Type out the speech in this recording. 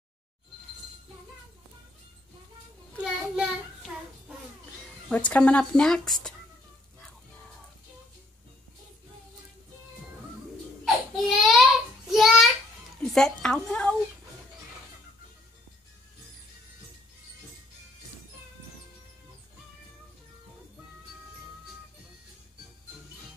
What's coming up next? Yeah. Is that Elmo?